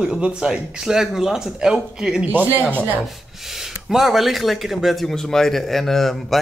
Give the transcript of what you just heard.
Dat zei ik. Sluit me de laatste tijd elke keer in die badkamer af. Maar wij liggen lekker in bed, jongens en meiden. En wij